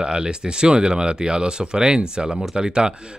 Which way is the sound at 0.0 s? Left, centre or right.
Right.